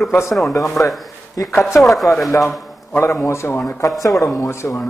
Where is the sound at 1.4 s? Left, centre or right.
Left.